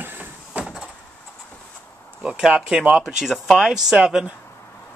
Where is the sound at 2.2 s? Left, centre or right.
Centre.